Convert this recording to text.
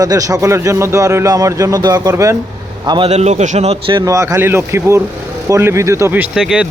আপনাদের সকলের জন্য দোয়া রইল, আমার জন্য দোয়া করবেন। আমাদের লোকেশন হচ্ছে নোয়াখালী লক্ষ্মীপুর পল্লী বিদ্যুৎ অফিস থেকে।